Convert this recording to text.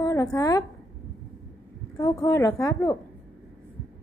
เหรอครับ เกาคอเหรอครับลูก